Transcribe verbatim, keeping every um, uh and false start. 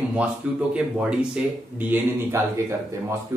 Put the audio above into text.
Mosquito के body से DNA निकाल के करते हैं। मॉस्क्यूटो।